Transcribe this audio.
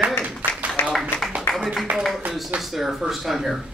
Okay. How many people is this their first time here?